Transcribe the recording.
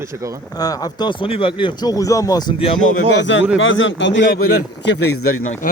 Çek ağa. Ha, hafta sonu bekliyor. Çok uzanmasın diye ama abi bazen kabul etmiyor. Abiler keyifle izler inan ki.